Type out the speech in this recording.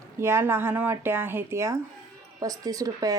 या लहान वाट्या आहेत, या 35 रुपयाला.